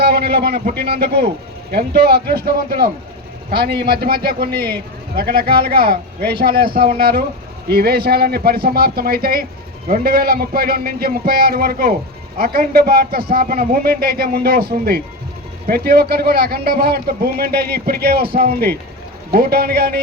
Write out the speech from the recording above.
వృందావనిలో మనం పుట్టినందుకు ఎంతో అదృష్టవంతులం. కానీ ఈ మధ్య మధ్య కొన్ని రకరకాలుగా వేషాలు వేస్తూ ఉన్నారు. ఈ వేషాలన్నీ పరిసమాప్తమైతాయి. 2032 నుంచి 36 వరకు అఖండ భారత స్థాపన మూమెంట్ అయితే ముందు వస్తుంది. ప్రతి ఒక్కరు కూడా అఖండ భారత మూమెంట్ అయితే ఇప్పటికే వస్తూ ఉంది. భూటాన్ కానీ.